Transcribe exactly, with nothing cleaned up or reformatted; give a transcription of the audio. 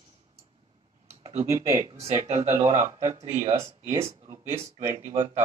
To be paid to settle the loan after three years is rupees twenty one.